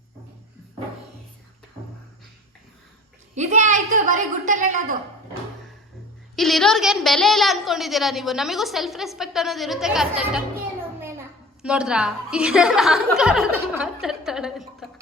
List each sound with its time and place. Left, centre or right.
3.3 s a woman's voice: right
6.3 s a woman's voice: centre
11.6 s a woman's voice: centre